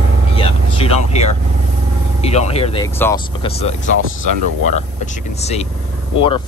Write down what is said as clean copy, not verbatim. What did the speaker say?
Yeah, because you don't hear the exhaust because the exhaust is underwater, but you can see water.